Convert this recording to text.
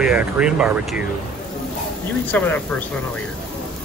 Yeah, Korean barbecue. You eat some of that first, then I'll eat it.